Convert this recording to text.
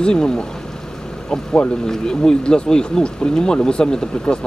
Изымем опаленный, вы для своих нужд принимали, вы сами это прекрасно.